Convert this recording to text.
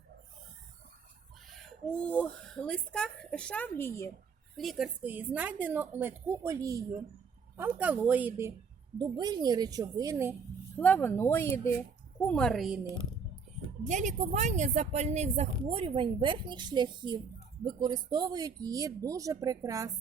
У листках шавлії лікарської знайдено летку олію, алкалоїди, дубильні речовини, флавоноїди, кумарини. Для лікування запальних захворювань верхніх шляхів використовують її дуже прекрасно.